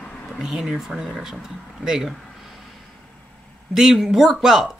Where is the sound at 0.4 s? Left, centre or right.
Centre.